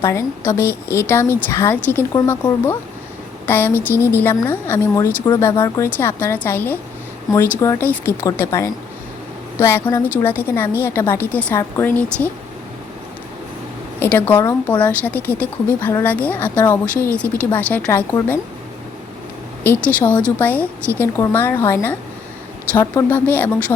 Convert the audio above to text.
পারেন, তবে এটা আমি ঝাল চিকেন কোরমা করব, তাই আমি চিনি দিলাম না, আমি মরিচ গুঁড়ো ব্যবহার করেছি। আপনারা চাইলে মরিচ গুঁড়োটাই স্কিপ করতে পারেন। তো এখন আমি চুলা থেকে নামিয়ে একটা বাটিতে সার্ভ করে নিচ্ছি। এটা গরম পোলাওয়ের সাথে খেতে খুবই ভালো লাগে। আপনারা অবশ্যই রেসিপিটি বাসায় ট্রাই করবেন। এর চেয়ে সহজ উপায়ে চিকেন কোরমা আর হয় না, ঝটপটভাবে এবং।